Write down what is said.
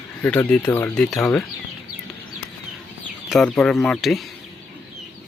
এটা দিতে হবে। তারপরে মাটি।